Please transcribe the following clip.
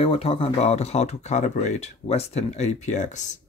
We were talking about how to calibrate Weston APX.